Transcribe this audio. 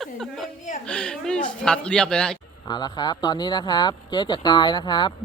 ชัดเรียบเลยนะ เอาละครับ ตอนนี้นะครับ เจ๊จากกายนะครับ